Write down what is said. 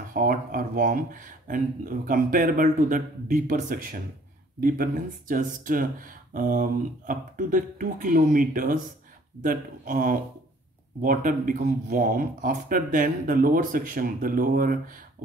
Hot or warm, and comparable to the deeper section. Deeper means just up to the 2 kilometers that water become warm. After then the lower section, the lower